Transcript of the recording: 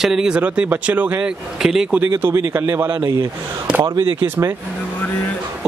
लेने की ज़रूरत नहीं, बच्चे लोग हैं, खेलेंगे कूदेंगे तो भी निकलने वाला नहीं है। और भी देखिए इसमें।